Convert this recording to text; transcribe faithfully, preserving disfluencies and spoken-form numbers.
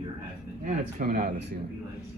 And it's coming out of the ceiling.